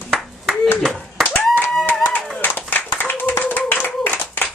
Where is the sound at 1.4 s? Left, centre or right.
Centre.